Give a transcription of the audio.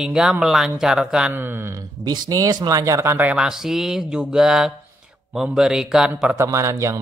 Sehingga melancarkan bisnis, melancarkan relasi, juga memberikan pertemanan yang